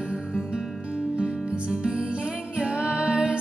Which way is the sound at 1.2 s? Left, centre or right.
Right.